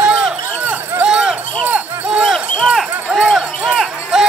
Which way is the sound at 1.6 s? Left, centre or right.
Right.